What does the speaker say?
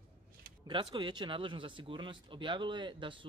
Gradsko vijeće nadležno za sigurnost objavilo je da su